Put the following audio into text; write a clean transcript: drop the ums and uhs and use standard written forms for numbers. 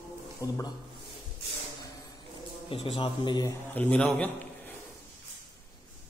बहुत बड़ा। इसके साथ में ये अलमीरा हो गया।